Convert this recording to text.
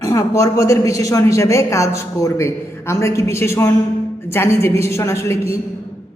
পরপদের বিশেষণ হিসেবে কাজ করবে। আমরা কি বিশেষণ জানি যে বিশেষণ আসলে কি?